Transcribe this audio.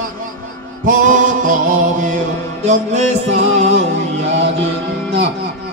普渡庙中的三位啊人啊。